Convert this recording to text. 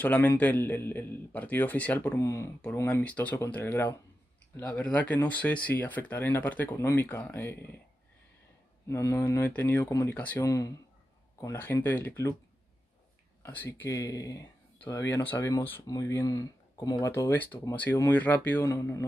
Solamente el partido oficial por un amistoso contra el Grau. La verdad que no sé si afectará en la parte económica. No he tenido comunicación con la gente del club, así que todavía no sabemos muy bien cómo va todo esto. Como ha sido muy rápido, no.